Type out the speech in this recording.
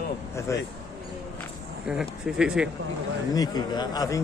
Sì, sì, sì. Magnifica.